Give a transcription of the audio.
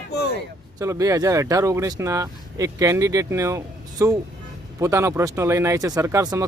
ચલો, 2018-19ના એક કેન્ડિડેટને શું પોતાનો પ્રશ્ન લઈને આવી છે સરકાર સમક્ષ.